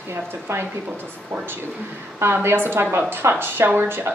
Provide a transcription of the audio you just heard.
You have to find people to support you. They also talk about touch, shower.